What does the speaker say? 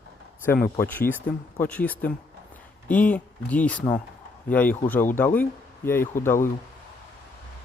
Це ми почистим, почистим. І дійсно, я їх уже удалив. Я їх удалив.